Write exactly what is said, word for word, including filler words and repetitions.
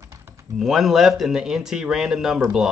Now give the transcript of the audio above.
One left in the N T random number block.